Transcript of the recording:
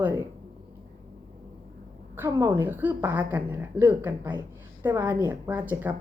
คำเว้านี่ก็คือปากันนั่นแหละ เลิกกันไป แต่ว่าเนี่ยกว่าจะกลับ